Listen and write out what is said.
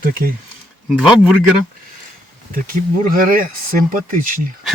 Такий. Два бургера. Такі бургери симпатичні.